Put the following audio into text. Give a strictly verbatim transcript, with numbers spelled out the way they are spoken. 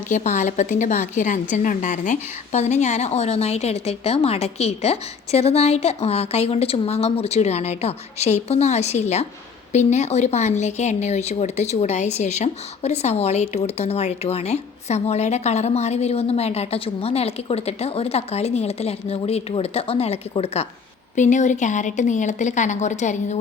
പാലപ്പത്തിന്റെ ബാക്കി ഒരു അഞ്ചെണ്ണം ഉണ്ടായിരുന്നേ. അപ്പോൾ അതിനെ ഞാൻ ഓരോന്നായിട്ട് എടുത്തിട്ട് മടക്കിയിട്ട് ചെറുതായിട്ട് കൈകൊണ്ട് ചുമ്മാ അങ്ങ് മുറിച്ചിടുകയാണ് കേട്ടോ. ഷേപ്പൊന്നും ആവശ്യമില്ല. പിന്നെ ഒരു പാനിലേക്ക് എണ്ണ ഒഴിച്ച് കൊടുത്ത് ചൂടായ ശേഷം ഒരു സവോള ഇട്ട് കൊടുത്തൊന്ന് വഴറ്റുവാണേ. സവോളയുടെ കളറ് മാറി വരുമൊന്നും വേണ്ട കേട്ടോ. ചുമ്മാ ഒന്ന് ഇളക്കി കൊടുത്തിട്ട് ഒരു തക്കാളി നീളത്തിൽ അരിഞ്ഞത് കൂടി ഇട്ട് കൊടുത്ത് ഒന്ന് ഇളക്കി കൊടുക്കാം. പിന്നെ ഒരു ക്യാരറ്റ് നീളത്തിൽ കനം കുറച്ച് അരിഞ്ഞത്.